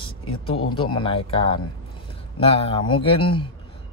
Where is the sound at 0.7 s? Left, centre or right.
Centre.